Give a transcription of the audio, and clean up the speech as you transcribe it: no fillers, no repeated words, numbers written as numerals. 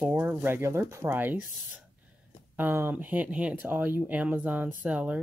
For regular price. Hint, hint to all you Amazon sellers.